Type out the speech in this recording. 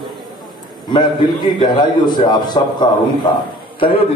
मैं दिल की गहराइयों से आप सबका और उनका तहे दिल।